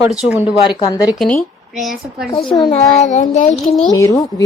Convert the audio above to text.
పడుచు ఉండు వారికి అందరికీ ప్రయాసపడుచు ఉన్న వారందరికీ మీరు.